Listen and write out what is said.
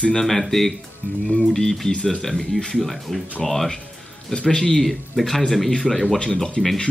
Cinematic, moody pieces that make you feel like, oh gosh. Especially the kinds that make you feel like you're watching a documentary.